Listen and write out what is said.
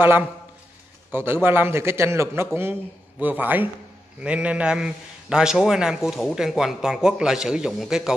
35. Cầu tử 35 thì cái chân lụp nó cũng vừa phải, nên anh em đa số anh em cầu thủ trên toàn quốc là sử dụng cái cầu.